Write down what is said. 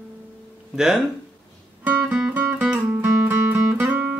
Then.